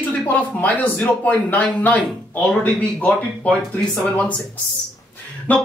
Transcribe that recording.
To the power of minus 0.99, already we got it 0.3716. Now